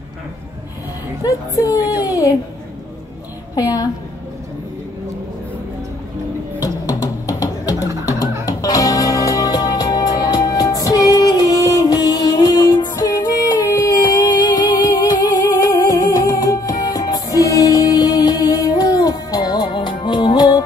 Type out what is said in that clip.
多謝，係啊。千千小河。